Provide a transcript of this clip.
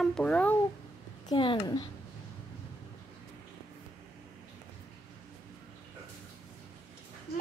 Broken.